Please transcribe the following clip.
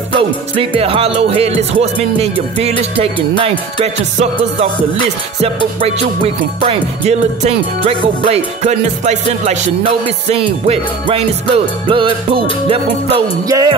Floating, sleeping hollow headless horsemen in your village, taking name, scratching suckers off the list, separate your wig from frame, guillotine, Draco blade, cutting and slicing like Shinobi scene, wet, rain and sludge, blood pool, left them floating, yeah.